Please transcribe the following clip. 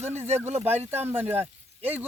জন্য যেগুলো বাইরেতে আমদানি হয় এইগুলো।